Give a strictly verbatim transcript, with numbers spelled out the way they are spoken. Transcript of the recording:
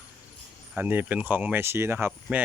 อันนี้เป็นของแม่ชีนะครับแม่